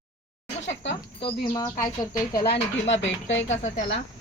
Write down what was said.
बघू शकता तो भीमा काय करतोय त्याला आणि भीमा भेटतोय कसा त्याला.